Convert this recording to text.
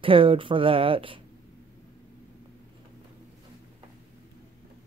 Code for that.